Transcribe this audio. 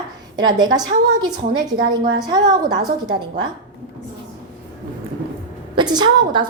얘들아, 내가 샤워하기 전에 기다린 거야? 샤워하고 나서 기다린 거야? 그치, 샤워하고 나서.